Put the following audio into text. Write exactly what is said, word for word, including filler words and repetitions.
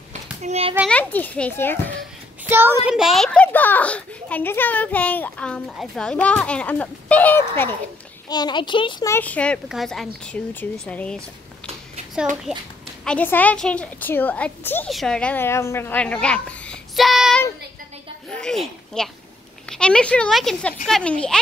And we have an empty space here. So we can play football. And just now we're playing um, volleyball, and I'm a bit sweaty. And I changed my shirt because I'm too, too sweaty. So yeah, I decided to change it to a t-shirt. And I'm okay. So yeah. And make sure to like and subscribe in the end.